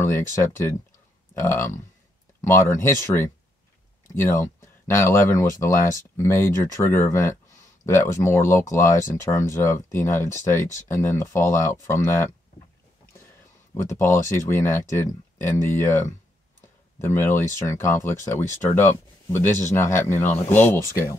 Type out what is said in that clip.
Accepted modern history. You know, 9/11 was the last major trigger event, but that was more localized in terms of the United States, and then the fallout from that with the policies we enacted and the Middle Eastern conflicts that we stirred up. But this is now happening on a global scale.